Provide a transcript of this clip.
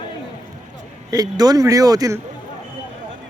एक दोन व्हिडिओ होतील.